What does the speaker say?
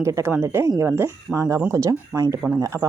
கிட்டக்க வந்துட்டு இங்கே வந்து மாங்காவும் கொஞ்சம் வாங்கிட்டு போனாங்க. அப்போ.